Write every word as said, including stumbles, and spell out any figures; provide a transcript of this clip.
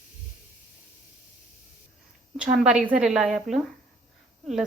छान बारीक झालेलं आहे आपलं. लस.